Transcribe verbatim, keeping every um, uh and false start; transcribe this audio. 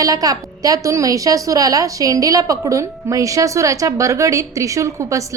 काप त्यातून महिषासुराला शेंडीला पकडून महिषासुराच्या बरगडीत त्रिशूल खुपसला.